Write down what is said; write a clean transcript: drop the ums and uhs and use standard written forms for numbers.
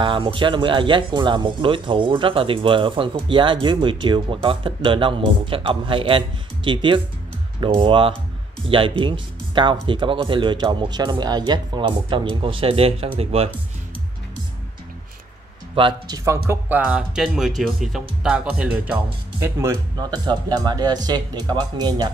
1650 AZ cũng là một đối thủ rất là tuyệt vời ở phân khúc giá dưới 10 triệu mà các bác thích Denon một chất âm high end, chi tiết, độ dài tiếng cao thì các bác có thể lựa chọn 1650 AZ, vẫn là một trong những con CD rất là tuyệt vời. Và phân khúc trên 10 triệu thì chúng ta có thể lựa chọn S10, nó tích hợp giải mã DAC để các bác nghe nhạc.